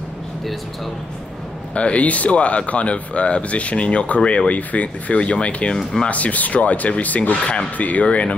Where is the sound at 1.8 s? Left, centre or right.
Left.